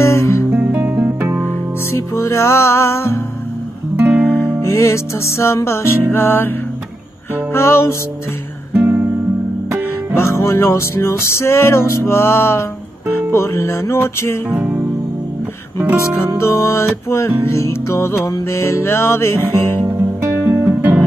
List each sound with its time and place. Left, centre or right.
0.0 s music: left
0.5 s music: right
1.9 s music: left
4.0 s music: right
4.6 s music: left
7.5 s music: left
8.7 s guitar: right
10.1 s music: left
14.5 s music: right
16.3 s music: left
19.9 s music: right
20.3 s music: right